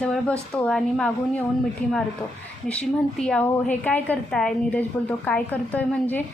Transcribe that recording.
जवळ बसतो आणि मागून येऊन मिठी मारतो. निशी म्हणती, अहो हे काय करताय? नीरज बोलतो, काय करतोय म्हणजे?